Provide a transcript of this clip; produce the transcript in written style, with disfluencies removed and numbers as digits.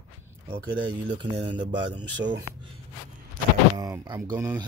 Okay, that you're looking at on the bottom. So I'm gonna